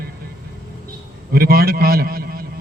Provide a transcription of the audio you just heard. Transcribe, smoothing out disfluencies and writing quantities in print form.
ഒരുപാട് കാലം.